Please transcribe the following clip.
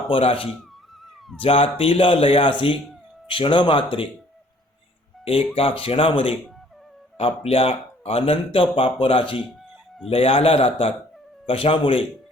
पापराशी जातील लयासी क्षणमात्रे. एका क्षणामध्ये आपल्या अनंत पापराशी लयाला जातात. कशामुळे?